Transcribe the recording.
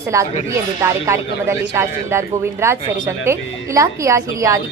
ಸಲಾಗುವುದು ಎಂದಿದ್ದಾರೆ. ಕಾರ್ಯಕ್ರಮದಲ್ಲಿ ತಹಶೀಲ್ದಾರ್ ಗೋವಿಂದರಾಜ್ ಸೇರಿದಂತೆ ಇಲಾಖೆಯ ಹಿರಿಯ.